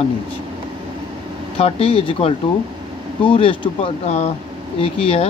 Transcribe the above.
Is 30 is equal to 2 raise to एक ही है।